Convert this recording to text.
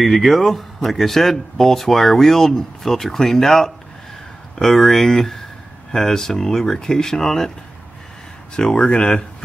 Ready to go. Like I said, bolts wire wheeled, filter cleaned out. O-ring has some lubrication on it. So we're gonna